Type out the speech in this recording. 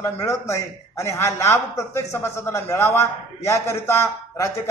मिळत नाही आणि हा लाभ प्रत्येक सभासदाला मिळावा याकरिता राज्य.